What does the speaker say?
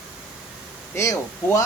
เอว ขวา